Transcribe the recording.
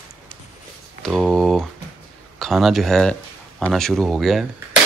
तो खाना जो है आना शुरू हो गया है।